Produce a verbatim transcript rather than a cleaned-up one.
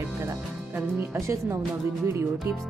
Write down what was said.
करा, कारण मी असेच नवनवीन व्हिडिओ, टिप्स.